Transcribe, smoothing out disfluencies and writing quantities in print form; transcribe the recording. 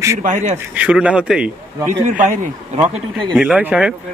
বাইরে শুরু না হতেই পৃথিবীর বাইরে রকেট উঠে গেছে। নিলয় সাহেব।